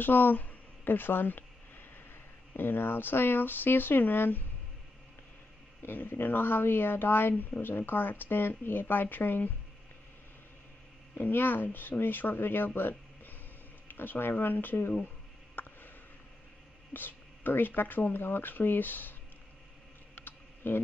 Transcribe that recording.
All good fun. And I'll say I'll see you soon, man. And if you don't know how he died, it was in a car accident. He hit by a train. And yeah, it's gonna be a short video, but I just want everyone to just be respectful in the comics, please. And